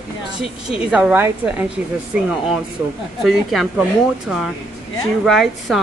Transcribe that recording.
She is a writer and she's a singer also. So you can promote her. She writes songs.